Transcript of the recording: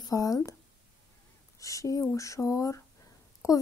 Fald și ușor cu